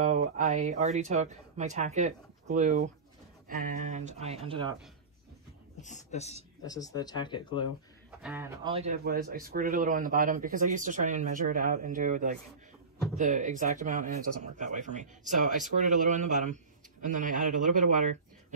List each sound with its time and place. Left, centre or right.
0.0 s speech: right
5.8 s speech: left
8.2 s speech: centre; by 18.0 s right